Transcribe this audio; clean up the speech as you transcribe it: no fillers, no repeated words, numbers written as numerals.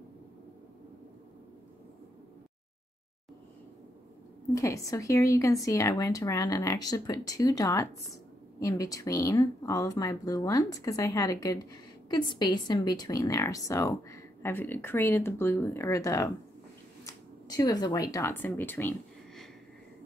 Okay, so here you can see I went around and I actually put two dots in between all of my blue ones because I had a good space in between there. So I've created the blue, or the two of the white dots in between.